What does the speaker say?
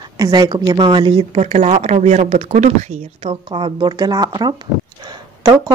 ازيكم يا مواليد برج العقرب؟ يا رب تكونوا بخير. توقعات برج العقرب. توقع.